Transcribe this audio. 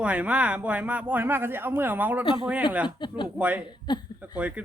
บ่ให้มาบ่ให้มาบ่ให้มาก็สิเอาเมื่อเมารถมาพอแห้งแล้วลูกข่อย ข่อยขึ้น